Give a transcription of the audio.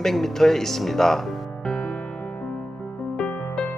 300m에 있습니다.